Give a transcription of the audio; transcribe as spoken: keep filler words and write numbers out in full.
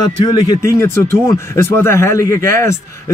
Übernatürliche Dinge zu tun. Es war der Heilige Geist.